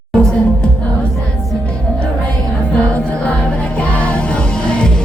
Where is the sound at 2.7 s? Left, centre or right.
Left.